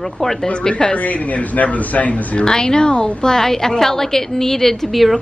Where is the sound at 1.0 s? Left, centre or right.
Left.